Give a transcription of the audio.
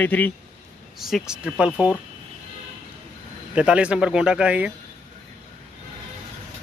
3 6444 43 number Gonda का है ये।